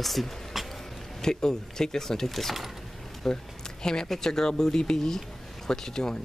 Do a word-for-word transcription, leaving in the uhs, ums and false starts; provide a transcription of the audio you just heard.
See. Take, oh, take this one, take this one. Hey man, it's your girl Booty B. What you doing?